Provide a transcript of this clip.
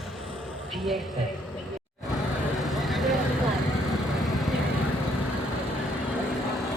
GXA.